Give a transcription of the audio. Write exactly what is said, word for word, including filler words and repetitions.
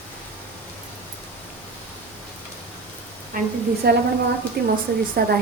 आणि ते दिसायला पण बघा किती मस्त दिसतात आहे.